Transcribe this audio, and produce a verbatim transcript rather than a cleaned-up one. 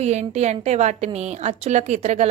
ఏంటి అంటే వాటిని అచ్చులకు ఇతర గల.